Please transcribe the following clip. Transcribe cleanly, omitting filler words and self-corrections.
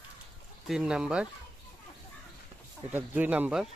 3 number, এটা 2 number.